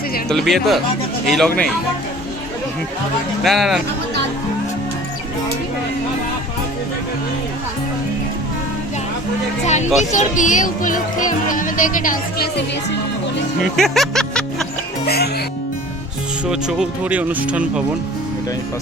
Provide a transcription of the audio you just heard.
তাহলে বিয়ে তো এই লগ্নেই? না না না। জানবি তোর বিয়ে উপলক্ষে আমরা আমাদেরকে ডান্স ক্লাসে বেশি বলেছি। সো চৌধুরী অনুষ্ঠান ভবন, এটা আমি ফার্স্ট।